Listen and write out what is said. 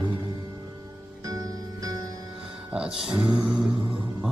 아주.